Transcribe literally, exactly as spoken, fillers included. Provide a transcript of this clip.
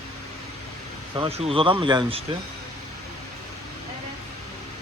Sana şu uzadan mı gelmişti? Evet.